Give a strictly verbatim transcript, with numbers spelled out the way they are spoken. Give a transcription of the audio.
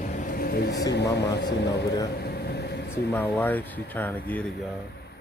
You see mama sitting over there. See my wife, she trying to get it, y'all.